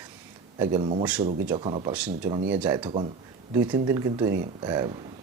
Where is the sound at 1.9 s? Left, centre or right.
Centre.